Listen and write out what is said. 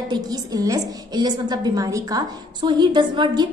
Tiki's illness, illness मतलब बीमारी का। So he does not give.